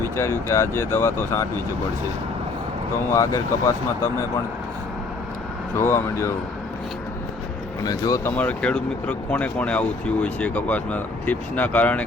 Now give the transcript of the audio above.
વિચાર્યું કે આજે દવા તો છાંટવી જ પડશે. તો હું આગળ કપાસમાં તમે પણ જોવા માંડ્યો. અને જો તમારો ખેડૂત મિત્ર કોને કોને આવું થયું હોય છે કપાસમાં થીપ્સના કારણે.